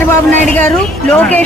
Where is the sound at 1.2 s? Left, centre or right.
Centre.